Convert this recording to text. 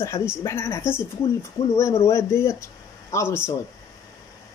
الحديث، يبقى إحنا هنحتسب في كل رواية من الروايات ديت أعظم الثواب.